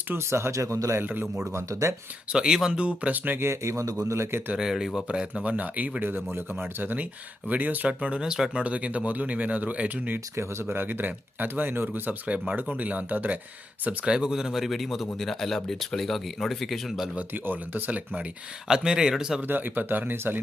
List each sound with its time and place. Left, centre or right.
0.1 s speech: right
1.0 s speech: right
1.5 s speech: right
2.3 s speech: centre
3.4 s speech: right
4.1 s speech: right
4.5 s speech: centre; by 10.2 s right
10.3 s speech: right
14.0 s speech: centre
17.2 s speech: right
18.7 s speech: centre
19.4 s speech: right